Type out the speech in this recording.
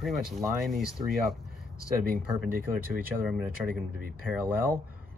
Pretty much line these three up. Instead of being perpendicular to each other, I'm going to try to get them to be parallel.